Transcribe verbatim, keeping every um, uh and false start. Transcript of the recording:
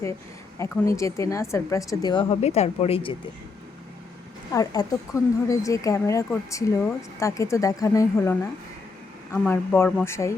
এখনই যেতে না, সারপ্রাইজটা দেওয়া হবে তারপরেই যেতে। আর এতক্ষণ ধরে যে ক্যামেরা করছিল তাকে তো দেখানোই হলো না, আমার বরমশাই।